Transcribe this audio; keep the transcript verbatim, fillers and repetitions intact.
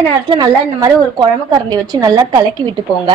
நேரத்தில் நல்லா இந்த மாதிரி ஒரு குழம்பு கரண்டி வச்சு நல்லா கலக்கி விட்டுக்கோங்க.